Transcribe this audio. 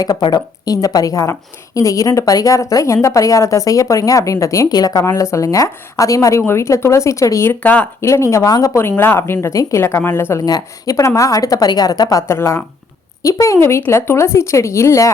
குறைக்கப்படும் இந்த பரிகாரம். இந்த இரண்டு பரிகாரத்தில் எந்த பரிகாரத்தை செய்ய போகிறீங்க அப்படின்றதையும் கீழே கமெண்டில் சொல்லுங்கள். அதே மாதிரி உங்கள் வீட்டில் துளசி செடி இருக்கா, இல்லை நீங்கள் வாங்க போகிறீங்களா அப்படின்றதையும் கீழே கமெண்டில் சொல்லுங்கள். இப்போ நம்ம அடுத்த பரிகாரத்தை பார்த்துடலாம். இப்போ எங்கள் வீட்டில் துளசி செடி இல்லை.